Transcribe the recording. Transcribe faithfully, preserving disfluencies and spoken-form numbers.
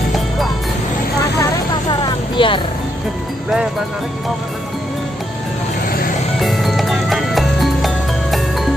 Pasare pasar ambyar. Lah ya pasare ki mau.